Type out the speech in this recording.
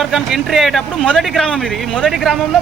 వర్గానికి ఎంట్రీ అయ్యేటప్పుడు మొదటి గ్రామం ఇది. ఈ మొదటి గ్రామంలో.